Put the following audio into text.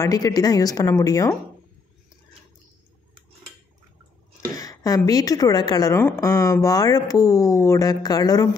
வடிகட்டி தான் யூஸ் பண்ண முடியும். பீட்ரூட்டோட கலரும் வாழைப்பூவோட கலரும்.